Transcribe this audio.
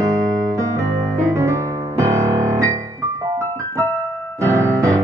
(no speech)